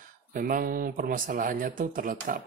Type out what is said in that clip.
Memang permasalahannya tuh terletak